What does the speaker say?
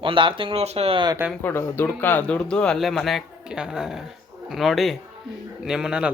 ಒಂದು 6 ತಿಂಗಳು ವರ್ಷ ಟೈಮ್ ಕೊಡು, ದುಡ್ದು ಅಲ್ಲೇ ಮನೆ ನೋಡಿ ನಿಮ್ಮನ್ನೆಲ್ಲ.